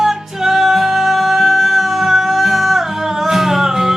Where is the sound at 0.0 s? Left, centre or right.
Centre.